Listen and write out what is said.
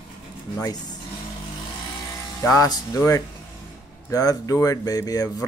Nice. Just do it. Just do it, baby.